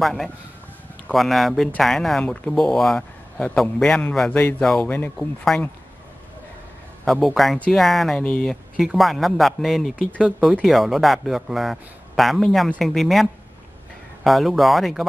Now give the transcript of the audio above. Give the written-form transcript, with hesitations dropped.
Bạn đấy. Còn bên trái là một cái bộ tổng ben và dây dầu với cụm phanh. Bộ càng chữ A này thì khi các bạn lắp đặt lên thì kích thước tối thiểu nó đạt được là 85 cm. Lúc đó thì các